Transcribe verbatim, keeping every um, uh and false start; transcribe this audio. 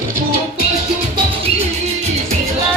पशु पक्षी.